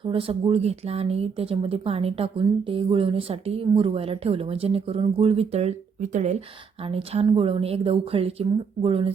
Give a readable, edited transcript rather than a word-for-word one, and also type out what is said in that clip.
थोडासा गूळ घेतला आणि त्याच्यामध्ये पाणी टाकून ते गुळवणीसाठी मुरवायला ठेवलं, म्हणजे जेणेकरून गूळ वितळेल आणि छान गुळवणी एकदा उखळली की मग गुळवणी.